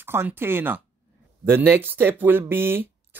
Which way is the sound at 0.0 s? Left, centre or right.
Right.